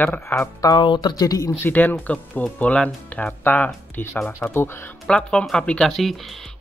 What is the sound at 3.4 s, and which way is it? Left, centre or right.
Speech, left.